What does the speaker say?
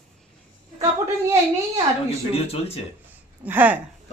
কাপড়টা নিয়ে নেই আর কিছু। ভিডিও চলছে? হ্যাঁ।